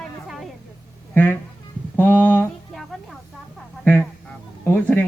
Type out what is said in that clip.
ฮะ พอ สีเขียวก็เหนียวซับค่ะ ฮะ โอ้แสดง